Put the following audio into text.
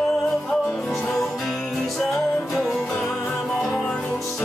Love holds no reason, no rhyme or no.